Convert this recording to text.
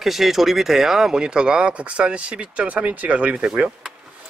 소켓이 조립이 돼야 모니터가 국산 12.3인치가 조립이 되고요.